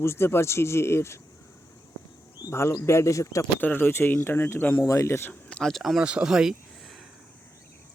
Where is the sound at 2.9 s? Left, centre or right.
Left.